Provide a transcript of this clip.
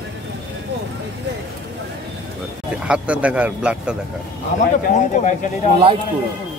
হাতটা দেখার, ব্লাডটা দেখার। আমাকে ফোন করবে, লাইট করে।